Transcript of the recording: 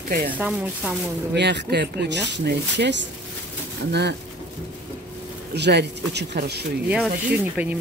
Самую-самую, говорит, мягкая почечная часть, она жарить очень хорошо её. Я вообще не понимаю.